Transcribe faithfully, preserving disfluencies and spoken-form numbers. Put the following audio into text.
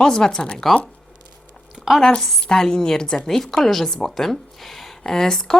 Pozłacanego oraz stali nierdzewnej w kolorze złotym. Z